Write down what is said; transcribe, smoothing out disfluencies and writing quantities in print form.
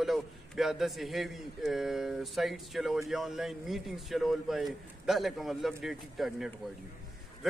او بیا داسې heavy sites چلول یا online meetings چلول پای دا لکه مطلب ډېر ټیک ټاک نیټ غواړي.